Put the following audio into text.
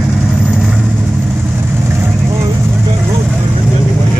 Well, you got road cleared anyway.